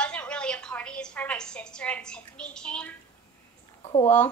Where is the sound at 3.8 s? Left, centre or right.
Centre.